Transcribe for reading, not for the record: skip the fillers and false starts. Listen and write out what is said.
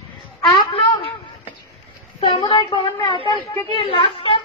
आप लोग सामुदायिक भवन में आकर, क्योंकि लास्ट टाइम।